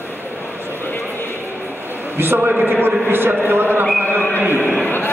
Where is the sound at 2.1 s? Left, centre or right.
Right.